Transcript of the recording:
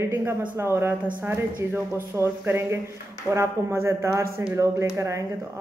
Editing का मसला हो रहा था, सारे चीज़ों को सॉल्व करेंगे और आपको मज़ेदार से व्लॉग लेकर आएंगे। तो।